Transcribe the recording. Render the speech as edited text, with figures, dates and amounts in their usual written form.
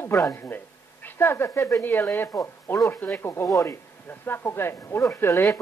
Obrazne. Šta za tebe nije lepo ono što neko govori? Za svakoga je ono što je lepo.